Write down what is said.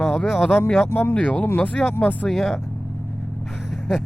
Abi adam yapmam diyor. Oğlum nasıl yapmazsın ya?